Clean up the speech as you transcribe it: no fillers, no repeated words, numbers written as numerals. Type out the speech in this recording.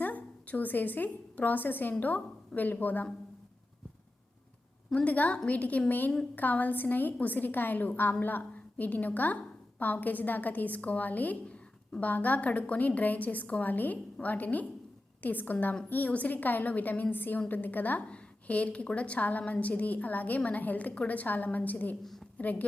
చూసేసి ప్రాసెస్ ఏంటో వెళ్ళిపోదాం. ముందుగా వీటికి మెయిన్ కావాల్సినవి ఉసిరికాయలు, ఆమ్లా. వీటిని ఒక పావు కేజీ దాకా తీసుకోవాలి. బాగా కడుక్కొని డ్రై చేసుకోవాలి. వాటిని తీసుకుందాం. ఈ ఉసిరికాయలో విటమిన్ సి ఉంటుంది కదా, హెయిర్కి కూడా చాలా మంచిది, అలాగే మన హెల్త్కి కూడా చాలా మంచిది.